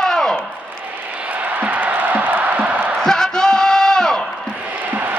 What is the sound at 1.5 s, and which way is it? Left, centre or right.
Music, right.